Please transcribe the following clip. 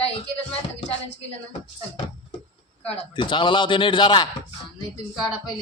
काय केलं ना माझ्या चॅलेंज केलं ना, चला काढा. ते चांगलं लावते नीट जरा. हा, नाही, तुम्ही काढा पहिले.